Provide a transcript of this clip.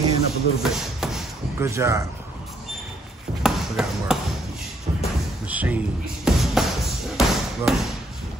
Hand up a little bit. Good job. We got work. Machine. Look.